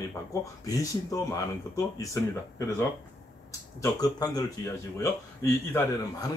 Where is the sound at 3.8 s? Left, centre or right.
Centre.